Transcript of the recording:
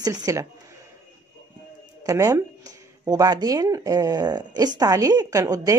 سلسلة. تمام. وبعدين قست عليه، كان قدامي.